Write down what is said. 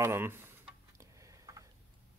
Bottom.